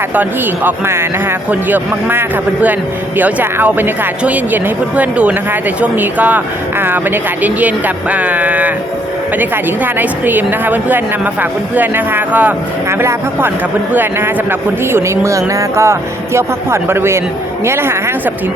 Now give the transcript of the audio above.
ตอนที่หญิงออกมานะคะ คนเยอะมากๆค่ะเพื่อนๆ เดี๋ยวจะเอาบรรยากาศช่วงเย็นๆให้เพื่อนๆดูนะคะ แต่ช่วงนี้ก็ บรรยากาศเย็นๆกับ บรรยากาศหญิงทานไอศครีมนะคะเพื่อนๆนำมาฝากเพื่อนๆนะคะ ก็หาเวลาพักผ่อนกับเพื่อนๆนะคะสำหรับคนที่อยู่ในเมืองนะคะก็เที่ยวพักผ่อนบริเวณเนี้ยแหละค่ะห้างสรรพสิน